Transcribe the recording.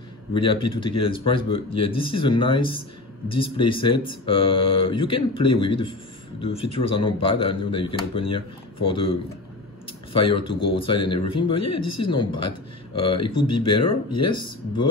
Really happy to take it at this price, but yeah, this is a nice display set. You can play with it. The features are not bad. I know that you can open here for the fire to go outside and everything, but yeah, this is not bad. It could be better, yes, but.